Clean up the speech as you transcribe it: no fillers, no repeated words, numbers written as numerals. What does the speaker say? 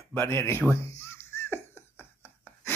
But anyway.